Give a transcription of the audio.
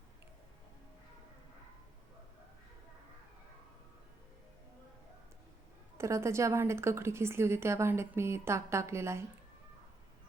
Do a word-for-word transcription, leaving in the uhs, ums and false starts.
तर आता ज्या भांड्यात ककडी खिसली होती त्या भांड्यात मी ताक टाकलेलं आहे.